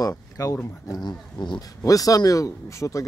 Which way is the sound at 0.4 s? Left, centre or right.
Left.